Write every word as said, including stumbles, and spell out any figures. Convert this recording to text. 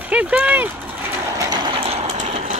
Keep going.